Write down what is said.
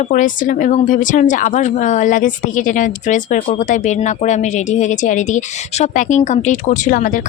পরে এসেছিলাম এবং ভেবেছিলাম যে আবার লাগেজ থেকে টেনে ড্রেস বের করবো, তাই বের না করে আমি রেডি হয়ে গেছি। আর এদিকে সব প্যাকিং কমপ্লিট করছিলো আমাদের।